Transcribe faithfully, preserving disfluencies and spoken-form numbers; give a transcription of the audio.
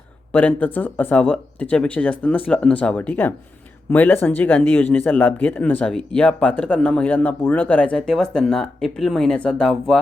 पर्यंतच असावं, त्याच्यापेक्षा जास्त नसलं नसावं. ठीक आहे. महिला संजय गांधी योजनेचा लाभ घेत नसावी. या पात्रतांना महिलांना पूर्ण करायचं आहे, तेव्हाच त्यांना एप्रिल महिन्याचा दहावा.